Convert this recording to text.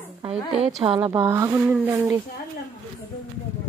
అయితే చాలా బాగుందండి.